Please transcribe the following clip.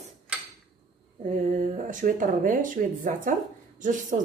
شوية الربيع، شوية الزعتر، جوج فصوص.